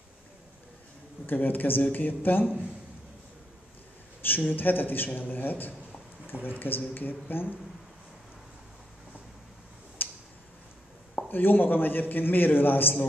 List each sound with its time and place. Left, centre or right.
1.2 s speech: left
4.4 s speech: left
10.0 s tick-tock: left
11.1 s speech: left